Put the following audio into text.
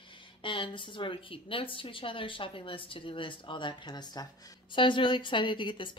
And this is where we keep notes to each other, shopping list, to-do list, all that kind of stuff. So I was really excited to get this.